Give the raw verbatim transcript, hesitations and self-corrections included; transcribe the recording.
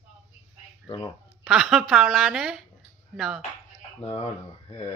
Don't know. Pa- Paulaner? No. No, no. Uh,